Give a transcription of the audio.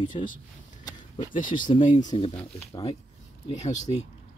But this is the main thing about this bike. It has the